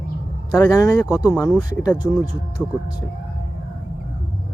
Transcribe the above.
তারা জানে না যে কত মানুষ এটার জন্য যুদ্ধ করছে।